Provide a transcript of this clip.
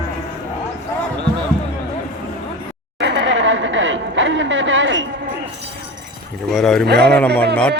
இங்கே வேறு அருமையான நம்ம நாட்டு.